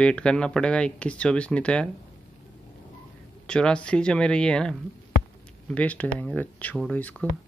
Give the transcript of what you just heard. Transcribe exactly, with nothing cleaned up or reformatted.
Wait करना पड़ेगा इक्कीस चौबीस, नहीं तो यार चौरासी जो मेरे ये है ना वेस्ट हो जाएंगे, तो छोड़ो इसको।